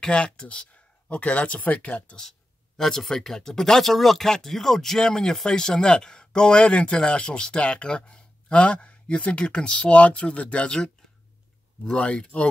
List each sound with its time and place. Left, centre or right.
0.0 s speech: centre
2.8 s speech: centre; by 10.7 s left
11.8 s speech: centre